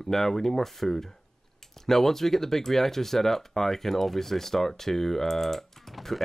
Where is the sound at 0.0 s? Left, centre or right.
Centre.